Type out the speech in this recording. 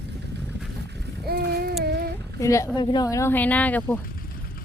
นี่แหละพี่น้องเนาะให้หน้ากับผู้